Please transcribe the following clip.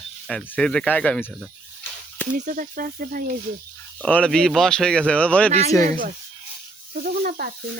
হ্যাঁ, সে যে কায় কায় মিশা। নিচে তো একটা আছে ভাই, এই যে। ওরা বয়স হয়ে গেছে, ও বড় বিসি হয়ে গেছে। ছোট কোনো পাচ্ছি।